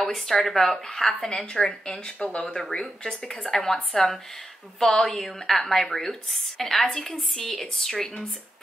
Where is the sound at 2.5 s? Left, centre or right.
Centre.